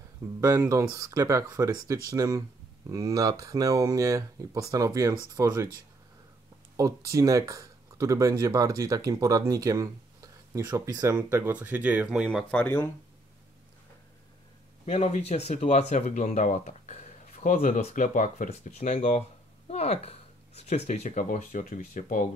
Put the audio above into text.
Będąc w sklepie akwarystycznym, natchnęło mnie i postanowiłem stworzyć odcinek, który będzie bardziej takim poradnikiem niż opisem tego, co się dzieje w moim akwarium. Mianowicie sytuacja wyglądała tak. Wchodzę do sklepu akwarystycznego, tak, z czystej ciekawości oczywiście.